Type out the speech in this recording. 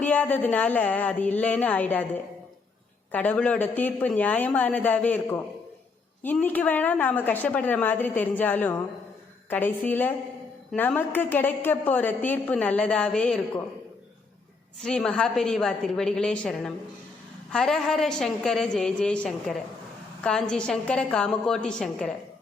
புரியாததுனால அது இல்லைன்னு ஆயிடாது. கடவுளோட தீர்ப்பு நியாயமானதாகவே இருக்கும். இன்னைக்கு வேணால் நாம் கஷ்டப்படுற மாதிரி தெரிஞ்சாலும் கடைசியில் நமக்கு கிடைக்க போகிற தீர்ப்பு நல்லதாகவே இருக்கும். ஸ்ரீ மகாபெரிவா திருவடிகளே சரணம். ஹரஹர சங்கர ஜெய ஜெய சங்கர. காஞ்சி சங்கர காமகோடி சங்கர.